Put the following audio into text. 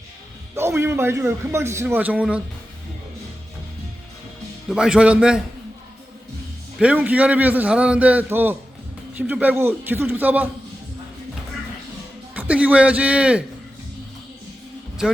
너무 힘을 많이 주면 금방 지치는 거야, 정우는. 너 많이 좋아졌네. 배운 기간에 비해서 잘하는데 더 힘 좀 빼고 기술 좀 써봐. 턱 당기고 해야지.